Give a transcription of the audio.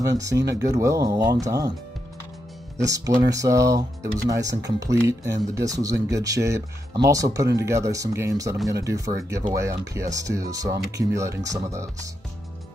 Haven't seen at Goodwill in a long time. This Splinter Cell, it was nice and complete, and the disc was in good shape. I'm also putting together some games that I'm going to do for a giveaway on PS2, so I'm accumulating some of those.